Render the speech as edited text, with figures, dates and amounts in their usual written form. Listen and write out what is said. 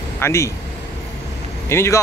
Andi. Ini juga.